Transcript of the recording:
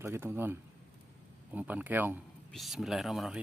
Lagi teman-teman, umpan keong. Bismillahirrahmanirrahim.